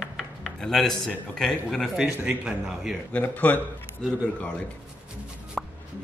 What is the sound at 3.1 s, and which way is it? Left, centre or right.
Speech, centre.